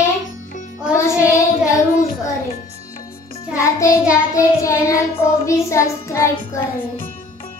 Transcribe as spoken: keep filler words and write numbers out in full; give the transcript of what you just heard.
और शेयर जरूर करें। जाते जाते चैनल को भी सब्सक्राइब करें।